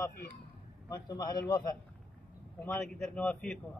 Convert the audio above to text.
وأنتم أهل الوفاء وما نقدر نوافيكم.